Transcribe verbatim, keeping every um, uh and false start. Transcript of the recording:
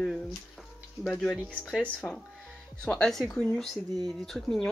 Bah, de AliExpress, enfin ils sont assez connus, c'est des, des trucs mignons.